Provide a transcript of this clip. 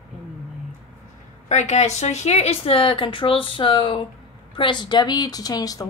Anyway. Alright guys, so here is the controls. So press W to change the